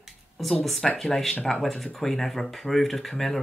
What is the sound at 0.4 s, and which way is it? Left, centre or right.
Speech, centre.